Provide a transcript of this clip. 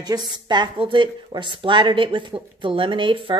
I just spackled it or splattered it with the lemonade first.